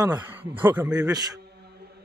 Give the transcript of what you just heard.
Boga mi i više.